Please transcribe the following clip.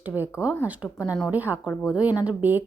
ಎಷ್ಟು ಬೇಕೋ ಅಷ್ಟು ಉಪ್ಪನ್ನು ನೋಡಿ ಹಾಕ್ಕೊಳ್ಬೋದು. ಏನಾದರೂ ಬೇಕು.